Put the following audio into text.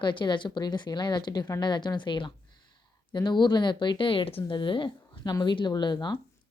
வச்சு ஏதாச்சும் பொரியல் செய்யலாம், ஏதாச்சும் டிஃப்ரெண்ட்டாக ஏதாச்சும் ஒன்று செய்யலாம். இது வந்து ஊரில் போயிட்டு எடுத்துருந்தது, நம்ம வீட்டில் உள்ளது தான்.